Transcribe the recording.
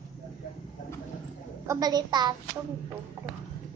Gue beli tas tum-tum. Aduh.